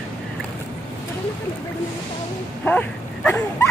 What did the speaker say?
Tara na kami, iba na mga tao. Ha?